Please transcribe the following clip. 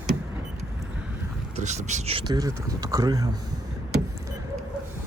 354, так тут крига.